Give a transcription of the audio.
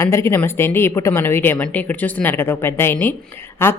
అందరికీ నమస్తే అండి. ఇప్పుడు మన వీడియో ఏమంటే ఇక్కడ చూస్తున్నారు కదా ఒక పెద్ద ఆయన్ని.